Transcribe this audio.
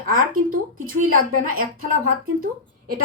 আর কিন্তু কিছুই লাগবে না, এক থালা ভাত কিন্তু এটা।